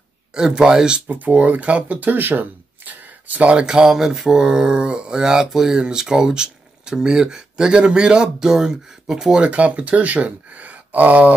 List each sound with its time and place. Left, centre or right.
0.3 s speech: centre
1.0 s speech: right
3.5 s speech: centre
9.4 s speech: right